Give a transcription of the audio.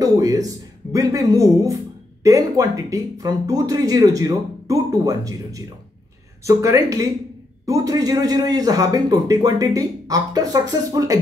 Do is, will be move 10 quantity from 2300 to 2100. So currently 2300 is having 20 quantity. After successful